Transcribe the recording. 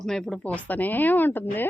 ఇప్పుడు పూస్తూనే ఉంటుంది.